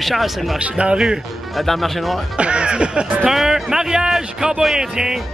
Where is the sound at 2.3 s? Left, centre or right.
Right.